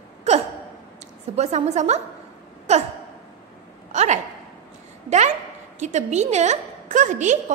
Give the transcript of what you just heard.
Ke. Sebut sama-sama. Ke. Alright. Dan kita bina ke di.